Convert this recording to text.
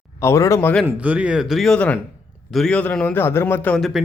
அவரோட மகன் துரியோதனன் வந்து அதர்மத்தை வந்து.